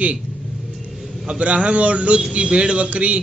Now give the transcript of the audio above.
Abraham और लूत की भेड़ बकरी।